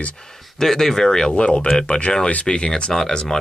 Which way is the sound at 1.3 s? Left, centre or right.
Left.